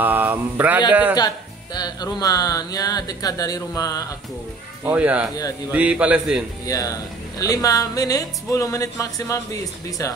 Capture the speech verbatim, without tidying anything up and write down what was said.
Brother. Dia dekat eh, rumahnya dekat dari rumah aku. Oh ya, Ya, di, di Palestina. Ya, lima menit, sepuluh menit maksimum bis- bisa.